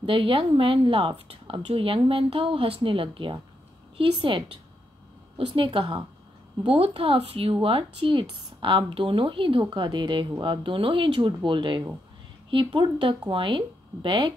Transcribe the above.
The young man laughed. अब जो young man था वो हंसने लग गया। He said, उसने कहा, both of you are cheats. आप दोनों ही धोखा दे रहे हो, आप दोनों ही झूठ बोल रहे हो। He put the coin back.